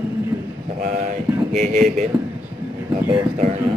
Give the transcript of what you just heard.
Saka yung kay Heaven, yung star niya.